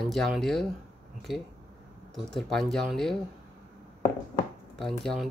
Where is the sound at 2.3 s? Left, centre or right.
Centre.